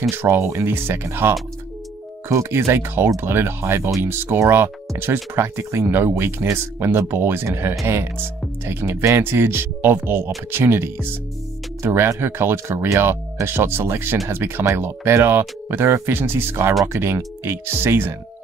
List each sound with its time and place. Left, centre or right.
0.1 s speech: right